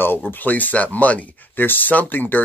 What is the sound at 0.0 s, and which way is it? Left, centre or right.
Speech, left.